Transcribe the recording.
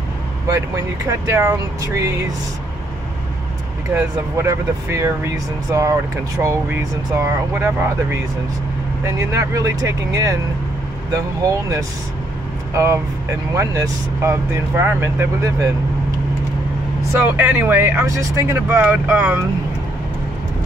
But when you cut down trees because of whatever the fear reasons are, or the control reasons are, or whatever other reasons, then you're not really taking in the wholeness of and oneness of the environment that we live in. So anyway, I was just thinking about